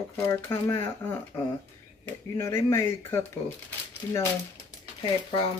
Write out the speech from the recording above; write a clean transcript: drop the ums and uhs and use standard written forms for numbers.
Card come out. You know, they made a couple, you know, had problems.